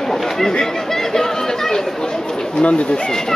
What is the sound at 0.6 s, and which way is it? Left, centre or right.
Chatter, centre.